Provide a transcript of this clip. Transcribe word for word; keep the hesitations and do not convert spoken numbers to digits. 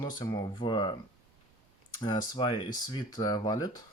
Вносимо в е, свій Sweat Wallet.